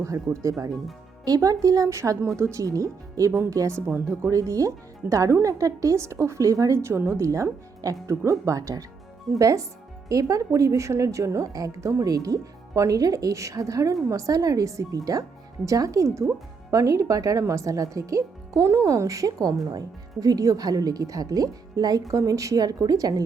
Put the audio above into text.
ব্যবহার করতে পারেন। এবার দিলাম স্বাদমতো চিনি এবং গ্যাস বন্ধ করে দিয়ে দারুণ একটা টেস্ট ও ফ্লেভারের জন্য দিলাম এক টুকরো বাটার। ব্যাস, এবার পরিবেশনের জন্য একদম রেডি পনিরের এই সাধারণ মশালা রেসিপিটা, যা কিন্তু পনির বাটার মশলা থেকে কোনো অংশে কম নয়। ভিডিও ভালো লেগে থাকলে like, comment, share করে চ্যানেল।